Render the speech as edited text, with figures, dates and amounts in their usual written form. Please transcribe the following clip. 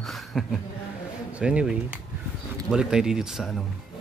So anyway, balik tayo dito sa ano.